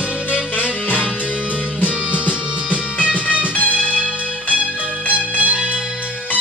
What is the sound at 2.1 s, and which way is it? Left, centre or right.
Music, right.